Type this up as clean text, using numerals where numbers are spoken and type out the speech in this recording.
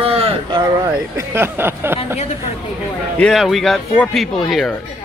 All right. And the other birthday boy. Yeah, we got four people here.